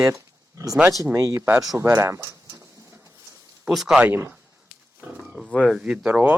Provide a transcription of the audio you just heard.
Значить, ми її першу беремо. Пускаємо в відро.